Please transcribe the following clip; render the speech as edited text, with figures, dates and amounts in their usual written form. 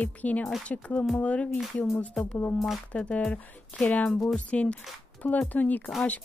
Yepyeni açıklamaları videomuzda bulunmaktadır. Kerem Bürsin platonik aşk.